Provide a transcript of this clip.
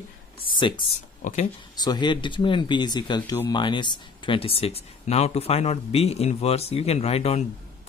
26. Okay, so here determinant B is equal to minus 26. Now to find out B inverse, you can write down